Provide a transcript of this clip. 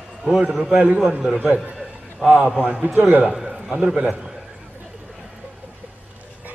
కోటి రూపాయలకి 100 రూపాయలు. పాపం ఆయన పిచ్చోడు కదా, 100 రూపాయలు వేస్తాం.